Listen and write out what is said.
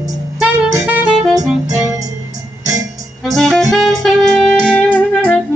(no speech)